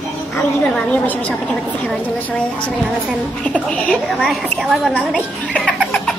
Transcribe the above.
আমি কি করবো, আমিও বসে বসে অপেক্ষা করতেছি খাবার জন্য। সবাই আশা করি ভালো আছেন। আমার আজকে আমার মন ভালো নেই।